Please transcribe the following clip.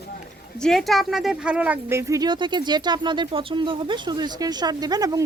যেটা আপনাদের ভালো লাগবে ভিডিও থেকে, যেটা আপনাদের পছন্দ হবে শুধু স্ক্রিনশট দিবেন এবং।